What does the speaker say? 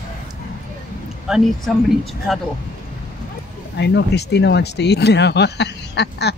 I need somebody to cuddle. I know Christina wants to eat now.